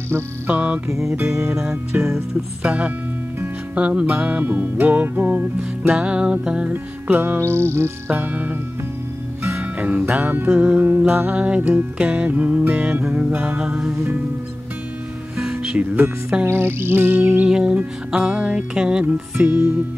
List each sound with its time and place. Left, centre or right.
0.5 s music: right
0.8 s music: right
2.6 s music: centre
5.9 s music: centre
6.7 s music: right
8.1 s music: right
9.6 s music: right
15.3 s music: centre
16.4 s music: right
17.4 s music: centre
19.3 s music: right